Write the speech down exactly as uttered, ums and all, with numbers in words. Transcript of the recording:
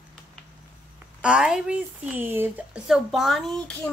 I received, so Bonnie came